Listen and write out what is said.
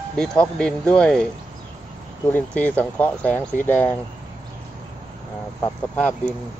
ดีท็อกดินด้วย จุลินทรีย์สังเคราะห์แสงสีแดง ปรับสภาพดิน